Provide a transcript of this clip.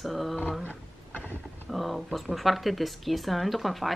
Să vă spun foarte deschis, în momentul când faci